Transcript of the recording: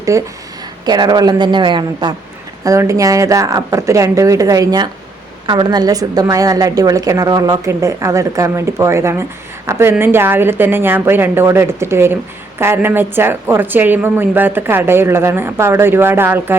കിണർ വെള്ളം തന്നെ വേണം കേട്ടോ. അതുകൊണ്ട് ഞാനിത് അപ്പുറത്ത് 2 വീട് കഴിഞ്ഞാൽ അവിടെ നല്ല ശുദ്ധമായ നല്ല അടിപൊളി കിണർ വെള്ളമൊക്കെ ഉണ്ട്, അതെടുക്കാൻ വേണ്ടി പോയതാണ്. അപ്പോൾ എന്നും രാവിലെ തന്നെ ഞാൻ പോയി 2 കുടം എടുത്തിട്ട് വരും. കാരണം വെച്ചാൽ കുറച്ച് കഴിയുമ്പോൾ മുൻഭാഗത്ത് കടയുള്ളതാണ്. അപ്പോൾ അവിടെ ഒരുപാട് ആൾക്കാർ.